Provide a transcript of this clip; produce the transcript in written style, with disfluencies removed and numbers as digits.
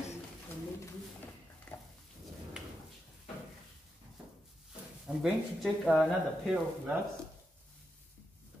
I'm going to take another pair of gloves.